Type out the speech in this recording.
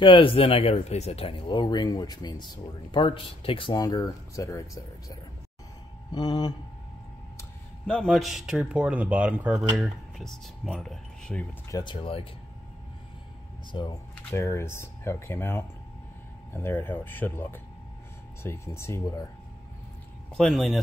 Because then I got to replace that tiny little O-ring, which means ordering parts takes longer, etc., etc., etc. Not much to report on the bottom carburetor. Just wanted to show you what the jets are like. So there is how it came out, and there is how it should look. So you can see what our cleanliness